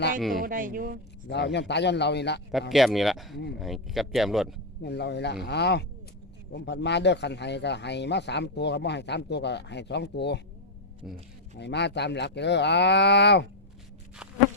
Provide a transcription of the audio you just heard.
ไก่โตได้อยู่ เราย้อนตาย้อนเรานี่ละ กับแก้มนี่ละ อืม ให้กับแก้มรวด ย้อนเรานี่ละเอาผมผัดมาเด้อคันไห้ก็ไห้มาสามตัวก็บ่ให้สามตัวก็ให้สองตัว อืม ให้มาตามหลักเด้อเอา